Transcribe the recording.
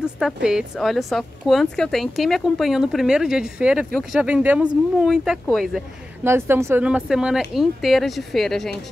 Dos tapetes, olha só quantos que eu tenho. Quem me acompanhou no primeiro dia de feira viu que já vendemos muita coisa. Nós estamos fazendo uma semana inteira de feira, gente.